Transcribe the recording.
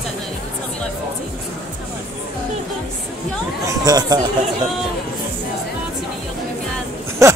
Don't know, you can tell me like 14 or something. Young. Hard to be young again.